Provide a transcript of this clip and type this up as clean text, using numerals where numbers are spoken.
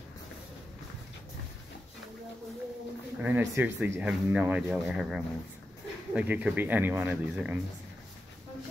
I mean, I seriously have no idea where her room is. Like, it could be any one of these rooms.